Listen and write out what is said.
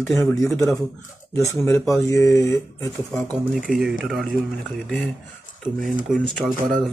चलते हैं वीडियो की तरफ। जैसे कि मेरे पास ये इत्तेफाक कंपनी के ये हीटर ऑडियो मैंने ख़रीदे हैं, तो मैं इनको इंस्टॉल कर रहा था।